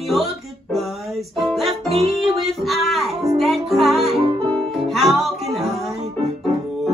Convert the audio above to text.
Your goodbyes left me with eyes that cry. How can I go?